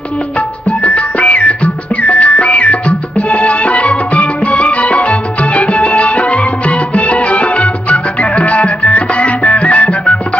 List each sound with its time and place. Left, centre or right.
0.7 s music: left